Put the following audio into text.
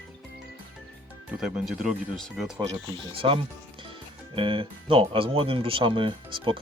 Tutaj będzie drugi, to już sobie otworzę później sam. No, a z młodym ruszamy z